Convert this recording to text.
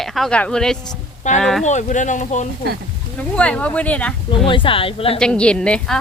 เฮากับผู้ใด ไปลงห้วยผู้ได้น้องนพลผู้ ลงห้วยว่ามื้อนี้นะ ลงห้วยสายผู้ มันจังเย็นเลย